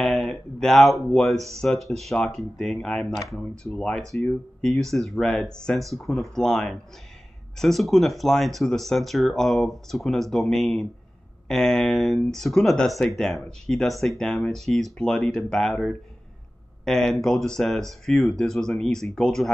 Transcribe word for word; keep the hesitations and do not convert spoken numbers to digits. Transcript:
And that was such a shocking thing. I am not going to lie to you. He uses red, sends Sukuna flying. Sends Sukuna flying to the center of Sukuna's domain. And Sukuna does take damage. He does take damage. He's bloodied and battered. And Gojo says, phew, this wasn't easy. Gojo